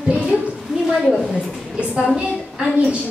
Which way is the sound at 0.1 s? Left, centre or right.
Right.